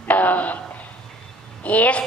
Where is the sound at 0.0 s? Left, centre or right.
Left.